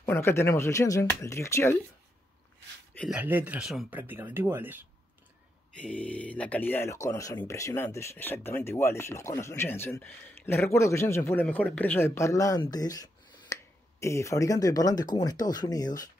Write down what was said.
Bueno, acá tenemos el Jensen, el triaxial. Las letras son prácticamente iguales. La calidad de los conos son impresionantes, exactamente iguales. Los conos son Jensen. Les recuerdo que Jensen fue la mejor empresa de parlantes, fabricante de parlantes que hubo en Estados Unidos.